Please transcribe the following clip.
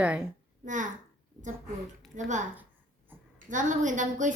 না, চাঁদপুর যাবা? জানলাম কিন্তু আমি কইছি।